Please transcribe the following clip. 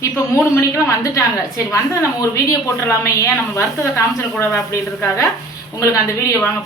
இப்போ 3 மணிக்கெல்லாம் வந்துட்டாங்க. சரி, வந்து நம்ம ஒரு வீடியோ போட்டுடலாமே, ஏன் நம்ம வறுத்ததை காமிச்சிடக்கூடாது அப்படின்றதுக்காக உங்களுக்கு அந்த வீடியோ வாங்க.